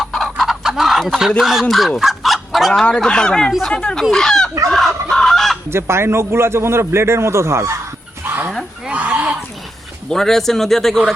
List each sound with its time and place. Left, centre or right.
0.0 s fowl: centre
1.4 s speech: centre
2.0 s chicken: centre
2.9 s speech: centre
4.7 s fowl: centre
5.7 s a man's voice: right
8.2 s dog: right
8.9 s a sound: centre
10.1 s speech: centre